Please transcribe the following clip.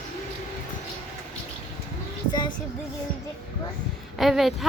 Sen şimdi gelecek mi? Evet.